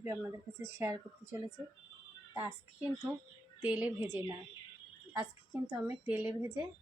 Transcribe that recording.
আপনাদের কাছে শেয়ার করতে চলেছি। তা আজকে কিন্তু তেলে ভেজে না, আজকে কিন্তু আমি তেলে ভেজে।